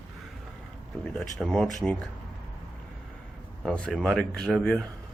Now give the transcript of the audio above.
Tu widać ten mocznik. Tam sobie Marek grzebie.